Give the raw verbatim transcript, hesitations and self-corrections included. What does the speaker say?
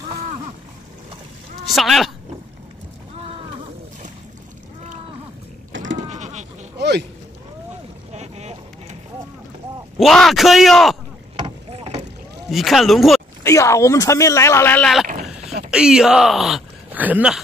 上来了。哎，哇，可以哦！你看轮廓，哎呀，我们船边来了，来来了！哎呀，狠呐！